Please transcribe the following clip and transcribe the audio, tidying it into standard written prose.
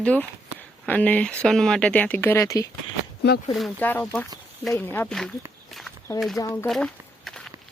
દીધું અને સોનું માટે ત્યાંથી ઘરેથી મગફળીનો ચારો પણ લઈને આપી દીધું. હવે જાઉં ઘરે.